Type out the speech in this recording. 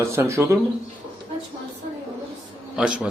Açsam bir şey olur mu? Açmazsan iyi olur. Açma.